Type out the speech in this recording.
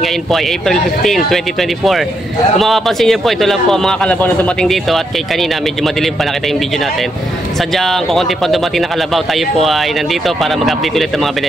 Ngayon po ay April 15, 2024. Kung mapapansin niyo po, ito lang po ang mga kalabaw na dumating dito at kay kanina medyo madilim pa nakita yung video natin. Sadyang kukunti pa dumating na kalabaw, tayo po ay nandito para mag-update ulit ng mga